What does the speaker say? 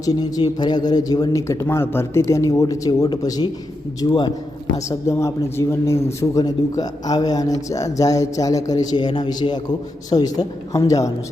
નીચી નીચી ફર્યા કરે જીવનની ઘટમાળ, ભરતી તેની ઓટ છે, ઓટ પછી જુવાળ. આ શબ્દમાં આપણે જીવનની સુખ અને દુઃખ આવે અને જાય, ચાલ્યા કરે છે, એના વિશે આખું સવિસ્તર સમજાવવાનું છે.